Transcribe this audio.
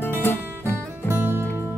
(no speech)